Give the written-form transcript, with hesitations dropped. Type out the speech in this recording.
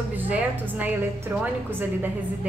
Objetos, né, eletrônicos ali da residência.